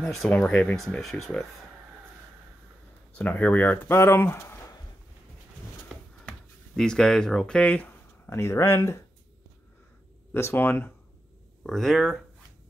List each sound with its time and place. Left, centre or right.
0.0 s speech: centre
0.7 s speech: centre
3.2 s speech: centre; by 4.7 s left
6.2 s speech: centre
8.3 s speech: left
10.3 s speech: left
11.6 s speech: centre